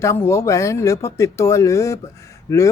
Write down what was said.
ทำหัวแหวนหรือพกติดตัวหรือ